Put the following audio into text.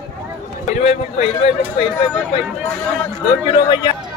20 30 20 30 20 30 2 kilo भैया.